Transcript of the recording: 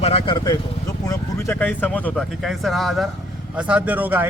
बरा करता येतो. जो पूर्वीच्या काही समज होता की कॅन्सर हा आजार असाध्य रोग आहे.